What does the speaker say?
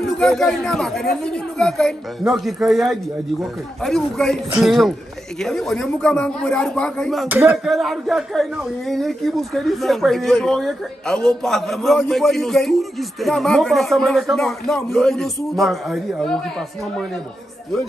Nu ka kai na ma ka nen nu ka kai. Nau, ki kai é Adi, Adi go kai. Adi bu kai? Sin. Adi go nen bu ka manku, bu dadu pa kai. Não é ka dadu ki kai nau, el ki buska di se pai, el go e kai. Abo pasa mal, ma ki nos tudu ki sta li. Mo pasa mal é ka bo. Nau, nau, nos tudu. Ma Adi, abo ki pasa mal é bo.